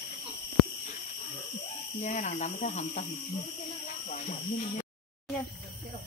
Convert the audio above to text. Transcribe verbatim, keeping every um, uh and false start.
Yang nang dam ka ham ta.